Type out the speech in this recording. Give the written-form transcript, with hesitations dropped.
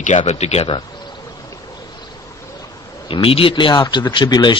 Gathered together. Immediately after the tribulation.